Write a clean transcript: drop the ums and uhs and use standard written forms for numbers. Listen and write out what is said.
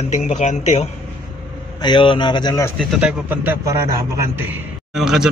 Bakanteng bakante oh. Ayun mga ka-John Lars, dito tayo papunta para na bakante. Mga ka-John.